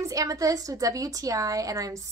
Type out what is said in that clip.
Amethyst with WTI, and I'm